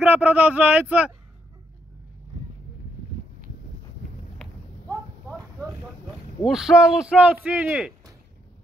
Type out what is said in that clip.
Игра продолжается. Ушел, ушел синий.